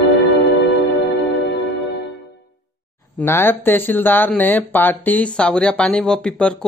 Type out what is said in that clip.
नायब तहसीलदार ने पार्टी सावरियापानी व पिपरकोट।